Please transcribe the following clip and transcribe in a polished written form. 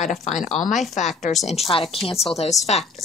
To find all my factors and try to cancel those factors.